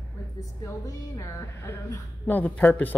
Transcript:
With this building, or I don't know. No, the purpose.